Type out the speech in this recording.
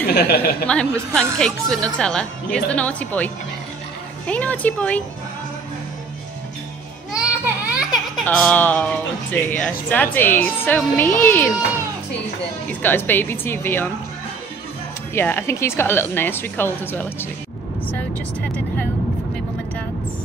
Mine was pancakes with Nutella. Here's the naughty boy. Hey, naughty boy. Oh dear. Daddy, so mean. He's got his baby TV on. Yeah, I think he's got a little nursery cold as well, actually. So just heading home from my mum and dad's.